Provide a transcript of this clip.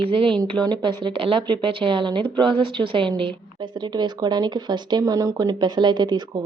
ఈజీగా ఇంట్లోనే పెసరట్టు ఎలా ప్రిపేర్ చేయాలనేది ప్రాసెస్ చూసేయండి. పెసరట్టు వేసుకోవడానికి ఫస్టే మనం కొన్ని పెసలు అయితే తీసుకోవాలి.